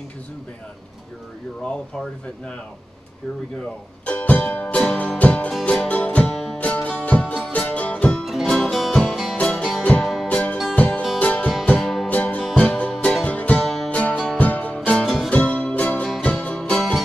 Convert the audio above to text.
Kazoo Band. You're all a part of it now. Here we go.